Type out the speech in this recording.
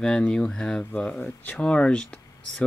When you have a charged